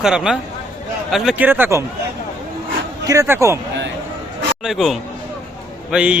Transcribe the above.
খারাপ না, আসলে ক্রেতা কম, ক্রেতা কম। আসসালামু আলাইকুম ভাই।